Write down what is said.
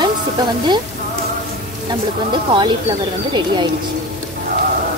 Friends, இப்போ வந்து நம்மளுக்கு வந்து காலிஃப்ளவர் வந்து ரெடி ஆயிடுச்சு.